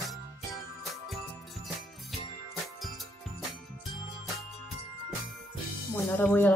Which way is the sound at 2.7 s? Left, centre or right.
Centre.